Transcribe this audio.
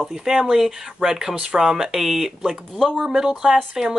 Family. Red comes from a like lower middle class family.